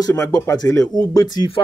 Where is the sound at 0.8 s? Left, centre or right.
Left.